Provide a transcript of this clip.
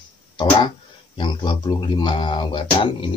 Toa yang 25 wattan. Ini.